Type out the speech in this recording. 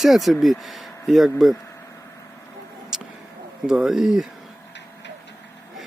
Сядь собі, якби. Да, і.